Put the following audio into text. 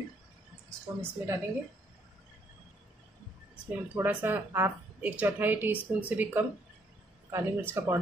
इसको हम इसमें डालेंगे। इसमें हम थोड़ा सा आप 1/4 टीस्पून से भी कम काली मिर्च का पाउडर।